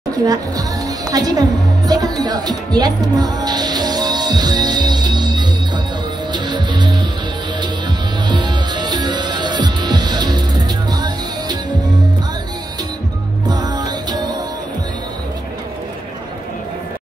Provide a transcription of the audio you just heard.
は8番セカンド韮澤。